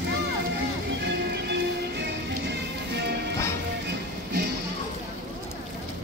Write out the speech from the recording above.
(no speech)